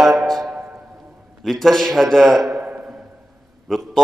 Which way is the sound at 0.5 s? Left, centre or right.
Right.